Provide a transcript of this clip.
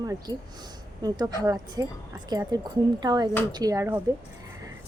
আর কি। তো ভালো লাগছে, আজকে রাতের ঘুমটাও একদম ক্লিয়ার হবে।